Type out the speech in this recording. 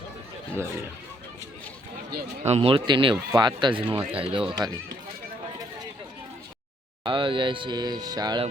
જોઈ લો. આ મૂર્તિની વાત જ ન થાય. જો ખાલી આવી ગયા છે શાળા.